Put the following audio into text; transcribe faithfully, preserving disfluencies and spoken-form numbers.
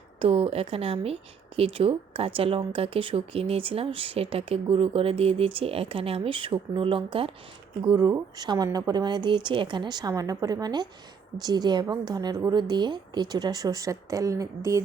তো এখানে আমি কিছু কাঁচা লঙ্কাকে শুকিয়ে নিয়েছিলাম, সেটাকে গুঁড়ো করে দিয়ে দিয়েছি। এখানে আমি শুকনো লঙ্কার গুঁড়ো সামান্য পরিমাণে দিয়েছি। এখানে সামান্য পরিমাণে জিরে এবং ধনের গুঁড়ো দিয়ে কিছুটা সর্ষের তেল দিয়ে।